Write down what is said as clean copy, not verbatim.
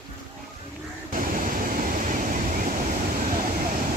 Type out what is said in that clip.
(no speech)